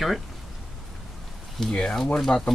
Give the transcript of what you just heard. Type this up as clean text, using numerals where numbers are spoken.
Accurate? Yeah, what about the